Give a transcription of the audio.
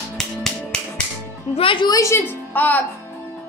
Congratulations.